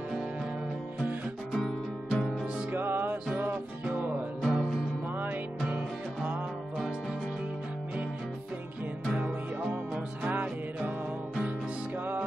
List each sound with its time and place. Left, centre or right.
1.5 s music: centre
2.4 s music: right
4.5 s music: centre
5.1 s music: right
9.1 s music: right
10.2 s music: right